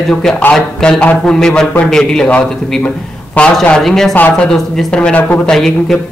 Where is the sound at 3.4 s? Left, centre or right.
Left.